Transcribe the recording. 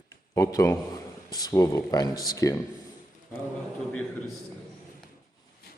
Oto słowo Pańskie. Chwała Tobie, Chryste.